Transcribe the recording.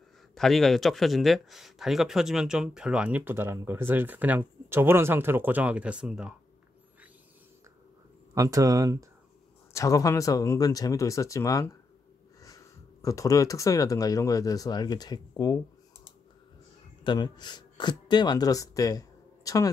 다리가 쩍 펴진데 다리가 펴지면 좀 별로 안 예쁘다라는 거. 그래서 이렇게 그냥 접어놓은 상태로 고정하게 됐습니다. 아무튼 작업하면서 은근 재미도 있었지만 그 도료의 특성이라든가 이런 거에 대해서 알게 됐고, 그 다음에 그때 만들었을 때 처음에.